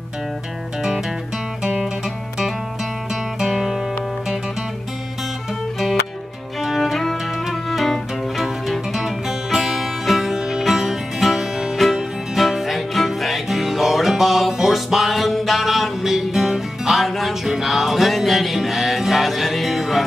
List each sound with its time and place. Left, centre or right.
3.4 s music: centre
6.6 s music: centre
11.7 s music: centre